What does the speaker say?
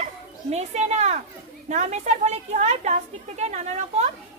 মেশে না। না মেশার ফলে কি হয়? প্লাস্টিক থেকে নানা রকম